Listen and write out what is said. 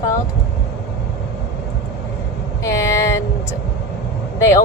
And they